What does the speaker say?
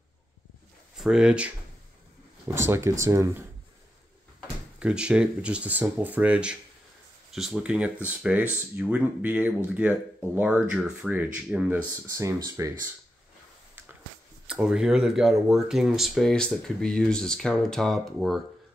Fridge, looks like it's in good shape, but just a simple fridge. Just looking at the space, you wouldn't be able to get a larger fridge in this same space. Over here, they've got a working space that could be used as countertop or